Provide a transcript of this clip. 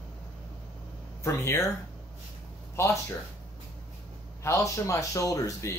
From here, posture. How should my shoulders be?